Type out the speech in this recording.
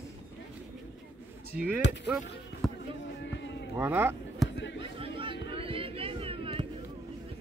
Tirer, hop. Voilà.